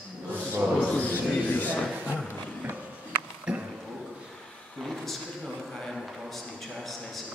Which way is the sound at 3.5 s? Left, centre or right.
Right.